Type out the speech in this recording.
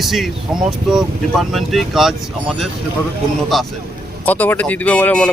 সমস্ত ডিপার্টমেন্টেই কাজ আমাদের সেভাবে পূর্ণতা আসে। কত ভোটে জিতবে বলে মনে?